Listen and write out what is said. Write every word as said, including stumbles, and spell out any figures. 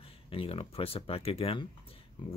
And you're gonna press it back again.